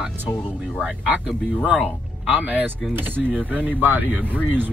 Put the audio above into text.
Not totally right. I could be wrong. I'm asking to see if anybody agrees.